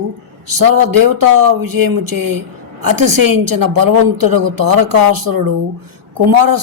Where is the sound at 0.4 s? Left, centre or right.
Right.